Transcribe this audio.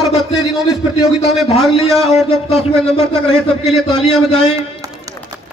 बच्चे जिन्होंने इस प्रतियोगिता में भाग लिया और जो 50वें नंबर तक रहे, सबके लिए तालियां बजाएं।